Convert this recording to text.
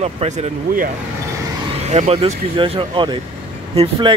Of President Weah about this presidential audit. He flag.